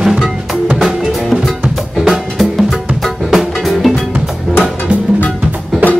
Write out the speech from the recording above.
(no speech)